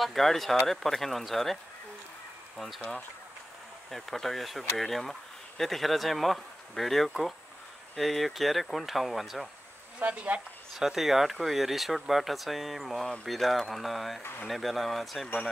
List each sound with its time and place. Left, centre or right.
0.0 s speech: centre
3.9 s speech: centre
9.9 s speech: right
10.8 s speech: centre